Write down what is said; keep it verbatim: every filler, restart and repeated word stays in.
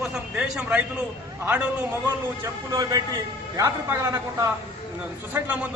కోసం దేశం రైతులు ఆడోళ్ళు మగోళ్ళు చెప్పులు పెట్టి రాత్రి పగలనకుండా సొసైటీల ముందు.